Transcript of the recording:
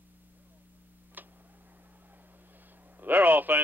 They're all fine.